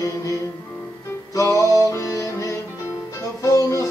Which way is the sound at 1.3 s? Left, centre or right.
Left.